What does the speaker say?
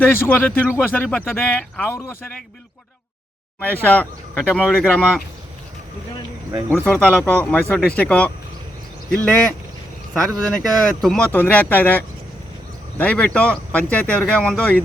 ದೇಶಕ್ಕೆ ಹೋದ್ರೆ ತಿರುಗೋ ಸರಿ ಬರ್ತದೆ, ಅವ್ರಿಗೂ ಸರಿಯಾಗಿ ಬಿಲ್ ಕೊಟ್ರೆ. ಮಹೇಶ, ಕಟ್ಟೆಮಳಲವಾಡಿ ಗ್ರಾಮ, ಹುಣಸೂರು ತಾಲೂಕು, ಮೈಸೂರು ಡಿಸ್ಟಿಕ್ಕು. ಇಲ್ಲಿ ಸಾರ್ವಜನಿಕ ತುಂಬ ತೊಂದರೆ ಆಗ್ತಾಯಿದೆ. ದಯವಿಟ್ಟು ಪಂಚಾಯತಿಯವ್ರಿಗೆ ಒಂದು.